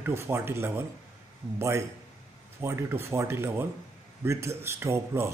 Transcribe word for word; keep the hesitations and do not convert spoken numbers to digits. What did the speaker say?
To forty level buy, forty to forty level with stop loss.